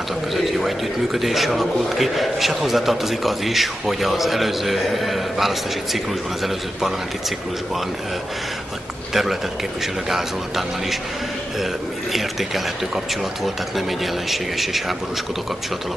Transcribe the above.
Között jó együttműködés alakult ki, és hát hozzátartozik az is, hogy az előző választási ciklusban, az előző parlamenti ciklusban a területet képviselő Gál Zoltánnal is értékelhető kapcsolat volt, tehát nem egy ellenséges és háborúskodó kapcsolat.